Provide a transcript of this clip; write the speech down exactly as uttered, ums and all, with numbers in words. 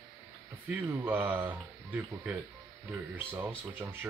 A few uh, duplicate do-it-yourselves, which I'm sure